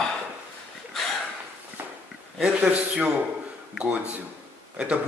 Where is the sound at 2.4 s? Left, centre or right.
Centre.